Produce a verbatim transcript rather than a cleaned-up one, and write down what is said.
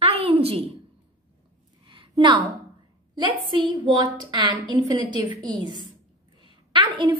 ing. Now, let's see what an infinitive is. An